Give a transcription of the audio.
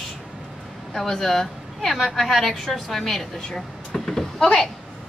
That was a, yeah, I had extra, so I made it this year. Okay.